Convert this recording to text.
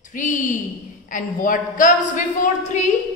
3. And what comes before 3?